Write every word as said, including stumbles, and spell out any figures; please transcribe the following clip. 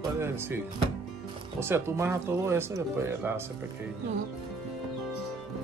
Puedes decir. O sea, tú majas todo eso y después la haces pequeña. Uh-huh.